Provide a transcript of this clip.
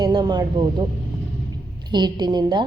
ಮಾಡ್ಬೋದು ಈ ಹಿಟ್ಟಿನಿಂದ.